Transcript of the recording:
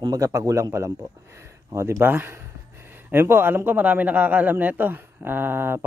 Kumbaga pagulang pa lang po. O, di ba? Ayun po, alam ko marami nakakaalam na ito.